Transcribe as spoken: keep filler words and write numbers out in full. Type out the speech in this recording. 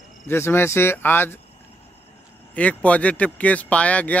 जिसमें से आज एक पॉजिटिव केस पाया गया।